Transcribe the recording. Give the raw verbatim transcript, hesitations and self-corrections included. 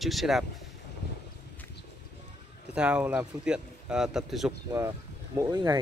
Chiếc xe đạp thể thao làm phương tiện à, tập thể dục à, mỗi ngày.